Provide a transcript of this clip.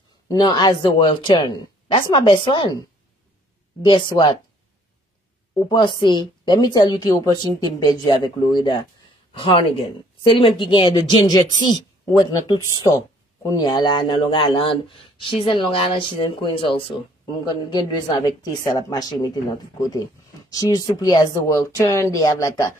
Nan As the World Turn. That's my best friend. Guess what? Ou panse, let me tell you ki opòtinite m pèdi avèk Loreda Harnigan. Se li menm ki genyen the ginger tea ou wè nan tout store. Kounye a la nan Long Island. She's in Long Island, she's in Queens also. Mwen kon gen 2 an avèk te sa l ap mache mete nan tout kote. She used to play As the World Turn. They have like a